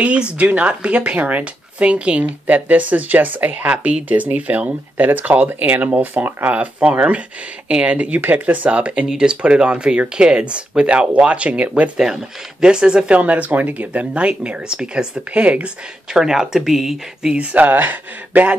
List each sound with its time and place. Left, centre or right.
0.0 s speech: right
2.4 s speech: right
6.5 s speech: right
8.2 s speech: right
12.0 s speech: centre
13.1 s speech: right
15.3 s speech: right
16.1 s speech: centre
17.3 s speech: right
17.6 s speech: right